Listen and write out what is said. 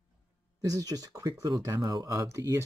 This is just a quick little demo of the